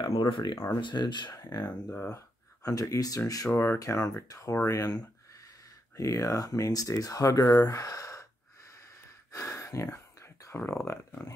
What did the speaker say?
Motor for the Armitage and Hunter Eastern Shore, Canarm Victorian, the Mainstays Hugger. Yeah, I covered all that down